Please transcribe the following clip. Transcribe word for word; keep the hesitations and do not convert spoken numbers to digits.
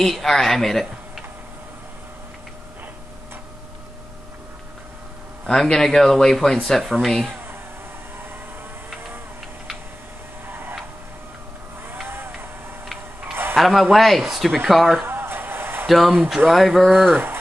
Alright, I made it. I'm gonna go the waypoint set for me. Out of my way, stupid car. Dumb driver.